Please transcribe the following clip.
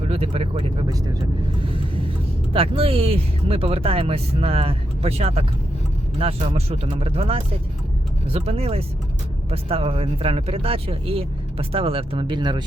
Люди переходять, вибачте вже. Так, ну і ми повертаємось на початок нашого маршруту номер 12. Зупинились, поставили нейтральну передачу і поставили автомобіль на.